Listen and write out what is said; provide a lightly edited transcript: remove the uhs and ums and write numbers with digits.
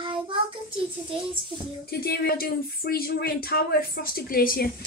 Hi, welcome to today's video. Today we are doing Freezing Rain Tower at Frosted Glacier.